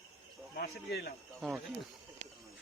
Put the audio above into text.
Marksheet গেলাম। ও, ঠিক আছে।